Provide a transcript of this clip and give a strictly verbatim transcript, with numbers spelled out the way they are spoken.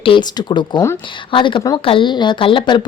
Taste கொடுக்கும். அதுக்கப்புறமா கல் கடலப்பருப்பு.